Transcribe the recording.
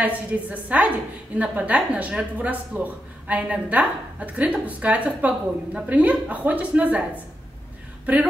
Сидеть в засаде и нападать на жертву врасплох, а иногда открыто пускаются в погоню, например, охотясь на зайца.